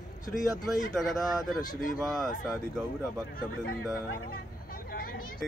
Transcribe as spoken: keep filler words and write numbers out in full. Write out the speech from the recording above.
Shri Advaita Gadadhara Srivasadi Gaura Bhakta Vrinda.